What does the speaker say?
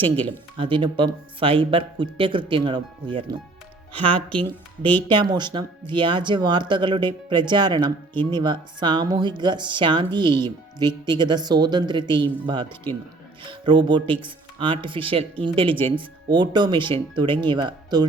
െങ്കിലും അതിനൊപ്പം സൈബർ കുറ്റകൃത്യങ്ങളും ഉയർന്നു. ഹാക്കിംഗ്, ഡേറ്റാ മോഷണം, വ്യാജ വാർത്തകളുടെ പ്രചാരണം എന്നിവ സാമൂഹിക ശാന്തിയെയും വ്യക്തിഗത സ്വാതന്ത്ര്യത്തെയും ബാധിക്കുന്നു. Robotics, artificial intelligence, automation തുടങ്ങിയവ.